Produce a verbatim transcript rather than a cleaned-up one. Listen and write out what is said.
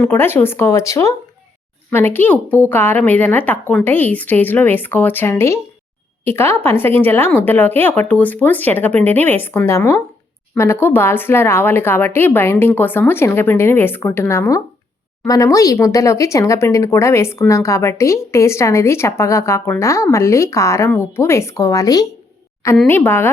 కూడా చూసుకోవచ్చు. మనకి ఉప్పు కారం ఏదైనా తక్కువ ఉంటే ఈ స్టేజ్లో వేసుకోవచ్చండి. ఇక పనసగింజల ముద్దలోకి ఒక టూ స్పూన్స్ శనగపిండిని వేసుకుందాము. మనకు బాల్స్లా రావాలి కాబట్టి బైండింగ్ కోసము శనగపిండిని వేసుకుంటున్నాము. మనము ఈ ముద్దలోకి శనగపిండిని కూడా వేసుకున్నాం కాబట్టి టేస్ట్ అనేది చప్పగా కాకుండా మళ్ళీ కారం ఉప్పు వేసుకోవాలి. అన్నీ బాగా.